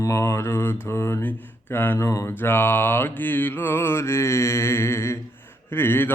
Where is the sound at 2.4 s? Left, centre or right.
Left.